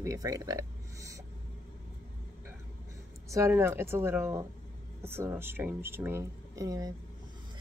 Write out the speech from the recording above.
Be afraid of it. So I don't know, it's a little strange to me. Anyway.